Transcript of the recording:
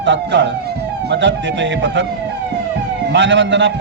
तात्काळ मदत देतं हे पथक. मानवंदना.